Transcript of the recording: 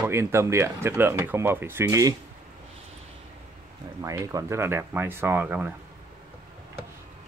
Bác yên tâm đi ạ, chất lượng thì không bao phải suy nghĩ. Đấy, máy còn rất là đẹp, may so các bạn này.